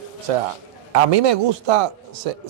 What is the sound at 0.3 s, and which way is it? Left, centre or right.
Speech, right.